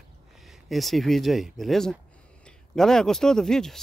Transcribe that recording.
Esse vídeo aí, beleza? Galera, gostou do vídeo?